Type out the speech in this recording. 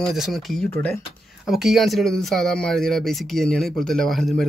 Just ഒന്ന് key ഇട്ടോട്ടെ. അപ്പോൾ key കാണിച്ചിട്ടുള്ളത് സാധാ മാരുതിയുടെ ബേസിക് കീ തന്നെയാണ്, ഇപ്പോഴത്തെ എല്ലാ വാഹനത്തിലും.